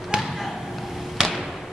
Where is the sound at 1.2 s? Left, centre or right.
Centre.